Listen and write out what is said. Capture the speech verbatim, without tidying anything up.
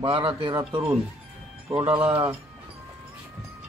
बारा तेरा तरुण तोंडाला.